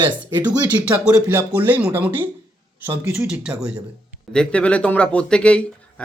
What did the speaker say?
ব্যাস, এটুকুই ঠিকঠাক করে ফিল আপ করলেই মোটামুটি সব কিছুই ঠিকঠাক হয়ে যাবে। দেখতে পেলে তোমরা প্রত্যেকেই।